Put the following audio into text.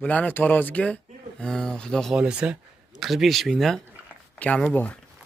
Bularni taroziga xudo xohlasa 45 mingdan kami bor.